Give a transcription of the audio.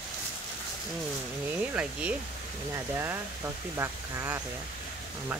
Ini lagi, ini ada roti bakar ya. Mama.